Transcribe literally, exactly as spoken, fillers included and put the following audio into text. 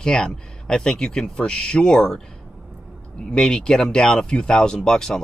Can. I think you can for sure maybe get them down a few thousand bucks on.